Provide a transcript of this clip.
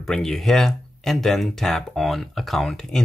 Bring you here and then tap on account.